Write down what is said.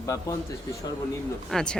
বা 50 পিস সর্বনিম্ন। আচ্ছা।